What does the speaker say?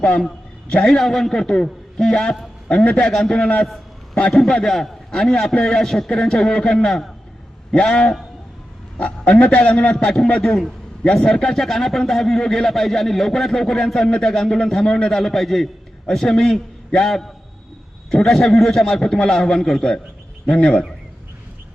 जाहीर आवाहन करतो की या अन्नत्याग आंदोलनास पाठिंबा द्या आणि आपल्या या शेतकऱ्यांच्या युवकांना या अन्नत्याग आंदोलनात पाठिंबा देऊन या सरकारच्या कानापर्यंत हा व्हिडिओ गेला पाहिजे आणि लवकरात लवकर यांचं अन्नत्याग आंदोलन थांबवण्यात आलं पाहिजे, असे मी या छोट्याशा व्हिडिओच्या मार्फत तुम्हाला आवाहन करतोय. धन्यवाद.